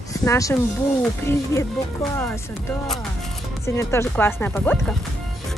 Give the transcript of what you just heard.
С нашим Бу. Привет, Букаса, да. Сегодня тоже классная погодка.